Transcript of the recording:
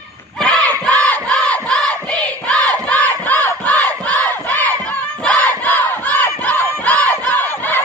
1, 2, 2, 2, 3, 2, 4, 2, 5, 2, 6, 7, 9, 8, 9, 9, 9, 10।